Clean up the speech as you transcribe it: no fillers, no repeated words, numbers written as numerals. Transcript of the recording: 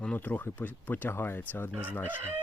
Воно трохи потягається однозначно.